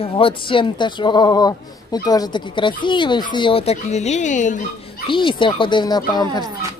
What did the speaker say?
Вот чим-то що. Ну, теж такий красивий, всі його так ліліли. Пісяв, ходив на памперс.